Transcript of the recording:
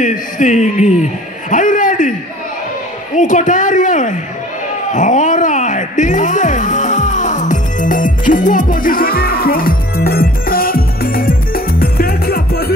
This thing. Are you ready? Uko tayari wewe? All right, DJ. Chukua position yako. Take your position.